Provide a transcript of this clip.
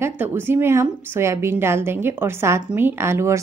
तो उसी में हम सोयाबीन डाल देंगे और साथ में ही आलू और।